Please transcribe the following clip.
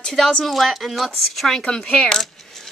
2011, and let's try and compare.